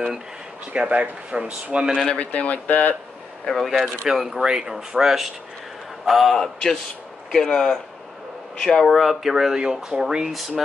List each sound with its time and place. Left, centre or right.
0.7 s speech: right
2.0 s speech: left
3.7 s speech: centre
4.1 s speech: centre
8.8 s speech: centre